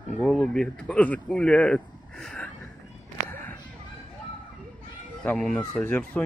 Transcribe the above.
Голуби тоже гуляют. Там у нас озерцо.